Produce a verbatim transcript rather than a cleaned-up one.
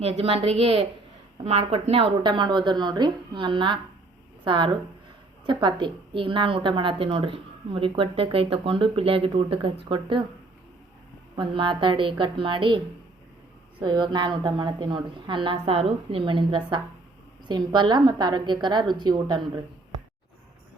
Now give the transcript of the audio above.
ಯಜಮಾನ್ರಿಗೆ ಮಾಡಿಕೊಟ್ಟನೆ, ಅವ್ರು ಊಟ ಮಾಡಿ ಹೋದ್ರು ನೋಡ್ರಿ. ಅನ್ನ, ಸಾರು, ಚಪಾತಿ. ಈಗ ನಾನು ಊಟ ಮಾಡತ್ತೀನಿ ನೋಡ್ರಿ. ಅವ್ರಿಗೆ ಕೊಟ್ಟು, ಕೈ ತಗೊಂಡು, ಪಿಲ್ಯಾಗಿಟ್ಟು ಊಟಕ್ಕೆ ಹಚ್ಕೊಟ್ಟು, ಒಂದು ಮಾತಾಡಿ ಕಟ್ ಮಾಡಿ. ಸೊ ಇವಾಗ ನಾನು ಊಟ ಮಾಡತ್ತೀನಿ ನೋಡ್ರಿ. ಅನ್ನ, ಸಾರು, ಲಿಂಬೆಹಣ್ಣಿನ ರಸ. ಸಿಂಪಲ್ಲ ಮತ್ತು ಆರೋಗ್ಯಕರ ರುಚಿ ಊಟ ನೋಡ್ರಿ.